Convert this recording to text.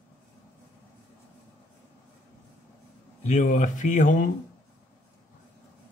ليوفيهم.